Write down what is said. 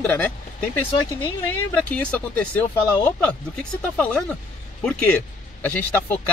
Né? Tem pessoa que nem lembra que isso aconteceu, fala, opa, do que você tá falando? Por quê? A gente tá focado.